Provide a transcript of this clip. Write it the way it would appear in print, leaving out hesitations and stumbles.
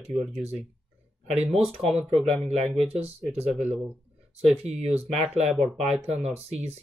You are using. And in most common programming languages, it is available. So if you use MATLAB or Python or C, C++,